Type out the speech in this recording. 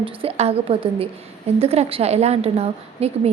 చూసి ఆగిపోతుంది. ఎందుకు రక్ష ఎలా అంటున్నావు? నీకు మీ